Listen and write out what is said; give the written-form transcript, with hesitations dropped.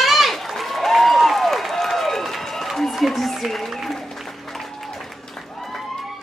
It's good to see you.